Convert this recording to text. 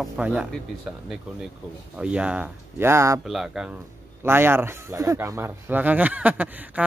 Banyak. Nanti bisa nego-nego. Oh iya, ya. Belakang layar. Belakang kamar. Belakang.